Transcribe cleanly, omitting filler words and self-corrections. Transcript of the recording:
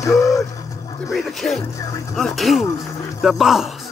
Good to be the king of kings, the boss.